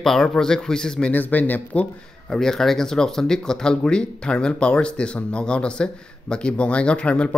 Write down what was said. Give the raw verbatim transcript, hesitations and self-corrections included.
Power project which is managed by NEEPCO? আৰু ইয়াৰ correct answer option D, Kathalguri thermal power station, নগাঁৱত আছে। বাকী Bongaigaon thermal.